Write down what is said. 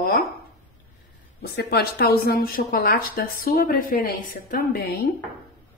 Você pode estar usando o chocolate da sua preferência também.